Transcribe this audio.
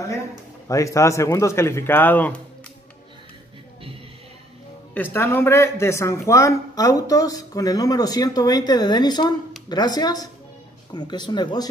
Ahí está, segundos calificado. Está a nombre de San Juan Autos con el número 120 de Denison. Gracias. Como que es un negocio.